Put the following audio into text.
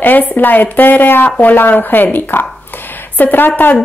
Es la etérea o la angélica. Se trata